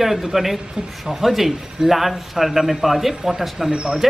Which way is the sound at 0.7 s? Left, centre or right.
Right.